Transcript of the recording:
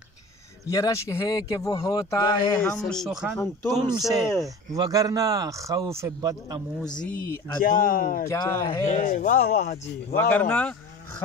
ये रश्क है कि वो होता है हम सुखन तुमसे, वगरना खौफ बदअमूजी अदू क्या है। वाह वाह जी, वगरना।